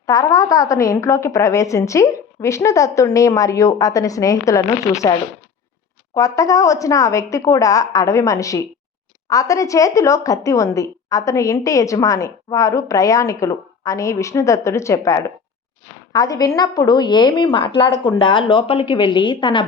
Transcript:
తర్వాత అతను ఇంట్లోకి ప్రవేశించి విష్ణుదత్తుణ్ణి మరియు అతని స్నేహితులను చూశాడు. కొత్తగా వచ్చిన ఆ వ్యక్తి కూడా అడవి మనిషి. అతని చేతిలో కత్తి ఉంది. అతను ఇంటి యజమాని, వారు ప్రయాణికులు అని విష్ణుదత్తుడు చెప్పాడు. అది విన్నప్పుడు ఏమీ మాట్లాడకుండా లోపలికి వెళ్ళి తన